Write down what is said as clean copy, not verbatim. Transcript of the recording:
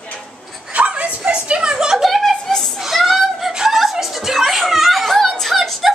How am I supposed to do my work? Where am I supposed to stand? How am I supposed to do my hair? I can't touch the